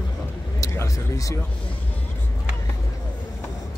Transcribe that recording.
Al servicio.